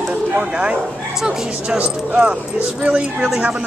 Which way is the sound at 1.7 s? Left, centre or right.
Right.